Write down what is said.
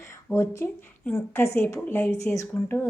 వచ్చి ఇంకాసేపు లైవ్ చేసుకుంటూ.